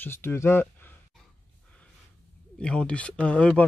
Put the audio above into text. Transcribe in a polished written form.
Just do that. You hold this O button.